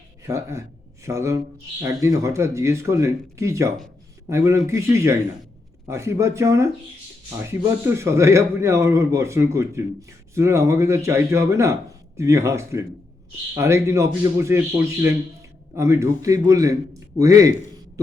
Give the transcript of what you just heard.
সাধারণ একদিন হঠাৎ জিজ্ঞেস করলেন, কী চাও? আমি বললাম, কিছুই চাই না। আশীর্বাদ চাও না? আশীর্বাদ তো সদাই আপনি আমার উপর বর্ষণ করছেন, সুতরাং আমাকে তো চাইতে হবে না। তিনি হাসলেন। আরেকদিন অফিসে বসে পড়ছিলেন, আমি ঢুকতেই বললেন, ওহে।